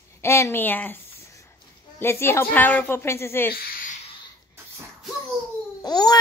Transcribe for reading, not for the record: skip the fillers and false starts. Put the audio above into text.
And Mia's. Let's see how powerful Princess is.